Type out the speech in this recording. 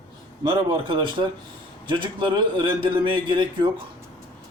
Merhaba arkadaşlar. Cacıkları rendelemeye gerek yok.